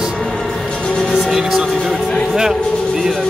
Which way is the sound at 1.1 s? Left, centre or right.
Centre.